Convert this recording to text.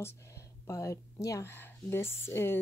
But yeah, this is.